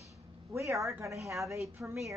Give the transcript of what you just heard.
We are going to have a premiere.